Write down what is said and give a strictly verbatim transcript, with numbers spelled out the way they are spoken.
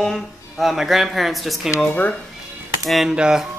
Uh, my grandparents just came over, and uh,